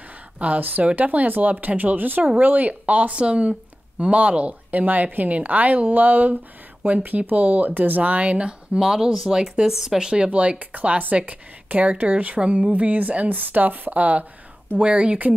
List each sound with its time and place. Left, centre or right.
0.6 s a woman's voice: right
8.4 s a woman's voice: right